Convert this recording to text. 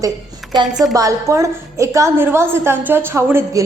त्यांचं बालपण एका निर्वासितांच्या छावणीत गेलं.